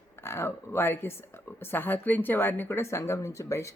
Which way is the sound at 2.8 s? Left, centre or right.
Left.